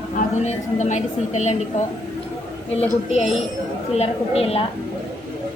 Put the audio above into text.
അതിന് സ്വന്തമായിട്ട് സീറ്റെല്ലാം ഉണ്ട്. ഇപ്പോൾ വലിയ കുട്ടിയായി, ചില്ലറ കുട്ടിയല്ല.